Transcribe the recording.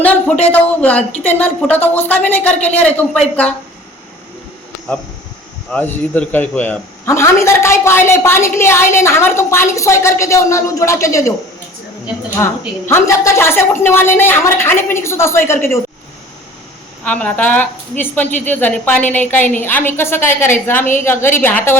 Null फूटे तो कितने नल फूटा तो उसका भी नहीं करके ले रहे तुम पाइप का। आप आज इधर काय को है आप? हम इधर काय को आए? पानी के लिए आए ना। हमारे तुम पानी की सोय करके दो, नल जुड़ा के दे दो। हाँ, हम जब तक यहाँ से उठने वाले नहीं, हमारे खाने पीने की सुद्धा सोय करके दो। आम्हाला आता 20-25 दिवस झाले पाणी नाही, काही नाही. आम्ही कसं काय करायचं? आम्ही गरीब आहे, हातावर.